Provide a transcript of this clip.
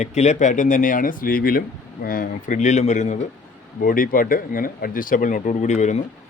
നെക്കിലെ pattern തന്നെയാണ് സ്ലീവിലും ഫ്രില്ലിലും വരുന്നത്. Body part ഇങ്ങനെ അഡ്ജസ്റ്റബിൾ നോട്ടോട് കൂടി വരുന്നു.